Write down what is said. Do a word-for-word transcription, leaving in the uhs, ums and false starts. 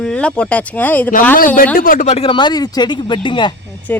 ஃபுல்லாக போட்டாச்சுங்க. இது நம்ம பெட்டு போட்டு படுக்கிற மாதிரி இது செடிக்கு பெட்டுங்க. சரி.